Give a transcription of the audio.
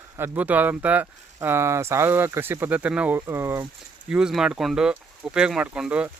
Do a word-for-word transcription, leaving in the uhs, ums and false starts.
ಅದ್ಭುತವಾದಂಥ ಆ, ಸಾವಯವ ಕೃಷಿ ಪದ್ಧತಿಯನ್ನು ಯೂಸ್ ಮಾಡಿಕೊಂಡು, ಉಪಯೋಗ ಮಾಡಿಕೊಂಡು.